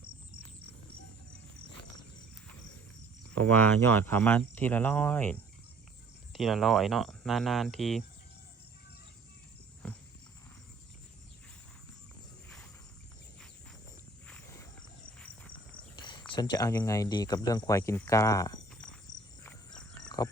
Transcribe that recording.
ເພາະວ່າຍອດເຂົ້າມາທີລະ 100 ທີລະ 100 ເນາະ ນານໆທີ. ฉันจะเอายังไงดีกับเรื่องควายกินกล้า ก็